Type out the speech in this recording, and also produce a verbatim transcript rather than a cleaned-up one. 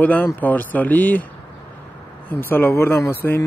خودم پارسالی امسال آوردم واسه این.